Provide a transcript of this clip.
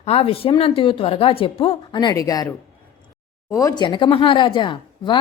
ఆ విషయంనంతయు త్వరగా చెప్పు అని అడిగారు. ఓ జనక మహారాజా,